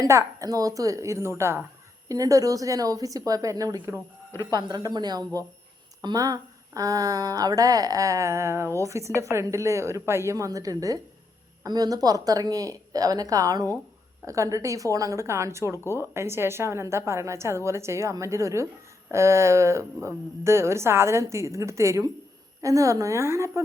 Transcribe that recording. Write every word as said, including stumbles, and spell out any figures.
വേണ്ട എന്നോർത്ത് ഇരുന്നു കേട്ടാ. പിന്നീട് ഒരു ദിവസം ഞാൻ ഓഫീസിൽ പോയപ്പോൾ എന്നെ വിളിക്കണു ഒരു പന്ത്രണ്ട് മണിയാകുമ്പോൾ, അമ്മ അവിടെ ഓഫീസിന്റെ ഫ്രണ്ടിൽ ഒരു പയ്യൻ വന്നിട്ടുണ്ട്, അമ്മ ഒന്ന് പുറത്തിറങ്ങി അവനെ കാണൂ, കണ്ടിട്ട് ഈ ഫോൺ അങ്ങോട്ട് കാണിച്ചു കൊടുക്കൂ, അതിന് ശേഷം അവൻ എന്താ പറയണത് വെച്ചാൽ അതുപോലെ ചെയ്യൂ, അമ്മന്റെ ഒരു ഇത് ഒരു സാധനം ഇങ്ങോട്ട് തരും എന്ന് പറഞ്ഞു. ഞാനപ്പം.